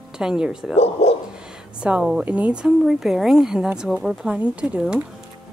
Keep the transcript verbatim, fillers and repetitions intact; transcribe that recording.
ten years ago. So it needs some repairing, and that's what we're planning to do.